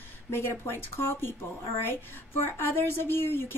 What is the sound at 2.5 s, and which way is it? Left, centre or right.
Speech, left.